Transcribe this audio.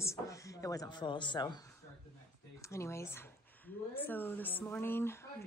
It wasn't full, so anyways. So this morning